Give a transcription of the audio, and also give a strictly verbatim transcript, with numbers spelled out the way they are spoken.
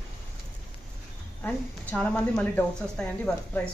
And చాలామంది మళ్ళీ doubts వస్తాయండి వర్క్ ప్రైస్.